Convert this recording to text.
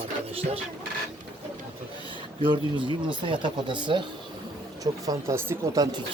Arkadaşlar. Gördüğünüz gibi burası da yatak odası. Çok fantastik, otantik.